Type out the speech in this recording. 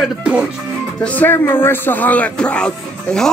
The porch to serve Marissa Harlett proud and.